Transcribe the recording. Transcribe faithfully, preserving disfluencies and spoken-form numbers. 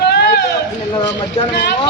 నిన్న మధ్యాహ్నం.